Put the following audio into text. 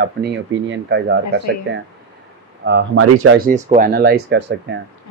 अपनी ओपिनियन का इजहार कर सकते हैं, हमारी चॉइसेस को एनालाइज कर सकते हैं।